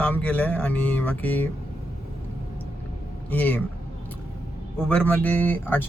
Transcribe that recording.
काम केलं आहे आणि बाकी हे उबरमध्ये 800.